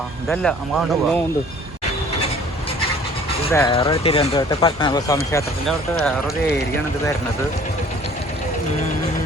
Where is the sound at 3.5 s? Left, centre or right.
Centre.